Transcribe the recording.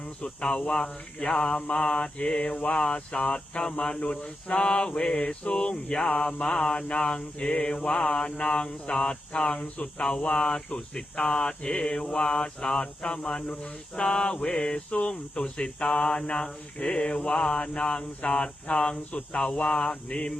sutvā yāmā devā saddamanussāvesuṃ. Yāmānaṃ devānaṃ saddaṃ sutvā tusitā devā saddamanussāvesuṃ. Tusitānaṃ devānaṃ saddaṃ sutvā